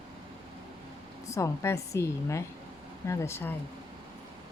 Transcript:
284ไหม น่าจะใช่